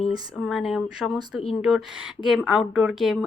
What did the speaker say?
মানে সমস্ত indoor game, outdoor game.